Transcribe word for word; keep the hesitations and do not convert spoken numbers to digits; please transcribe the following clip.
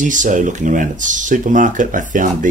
So looking around at the supermarket, I found